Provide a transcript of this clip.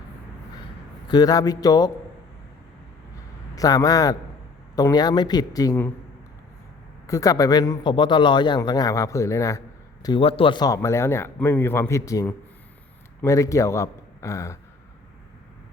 คือถ้าบิ๊กโจ๊ก สามารถตรงเนี้ยไม่ผิดจริง คือกลับไปเป็นผบ.ตร.อย่างสง่าผ่าเผยเลยนะ ถือว่าตรวจสอบมาแล้วเนี่ย ไม่มีความผิดจริง ไม่ได้เกี่ยวกับ